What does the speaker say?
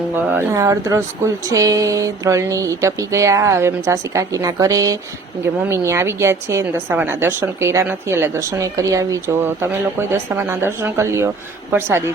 અડધ્રોલ school છે ધ્રોલની, ઈ ટપી ગયા. હવે અમે જાસી કાકીના ઘરે, કેમ કે મમ્મીની આવી ગયા છે અને દશામાના દર્શન કર્યા નથી, એટલે દર્શન કરી આવી. જો તમે લોકો દશામાના દર્શન કરી લ્યો, પ્રસાદી.